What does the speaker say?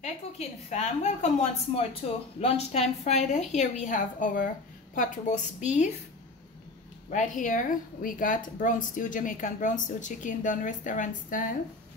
Hey cooking fam, welcome once more to Lunchtime Friday. Here we have our pot roast beef. Right here we got brown stew, Jamaican brown stew chicken done restaurant style.